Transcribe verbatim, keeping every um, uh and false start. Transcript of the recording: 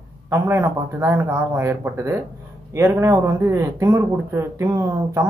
தமிழனை பார்த்து தான் எனக்கு ஆர்வம் ஏற்பட்டது. ஏற்கனவே அவர் வந்து திமிரு பிடிச்ச திம்.